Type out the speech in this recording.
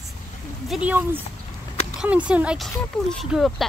Videos coming soon. I can't believe he grew up that.